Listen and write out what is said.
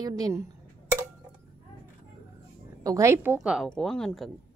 Din. Og hypo ka o kuwangan kag.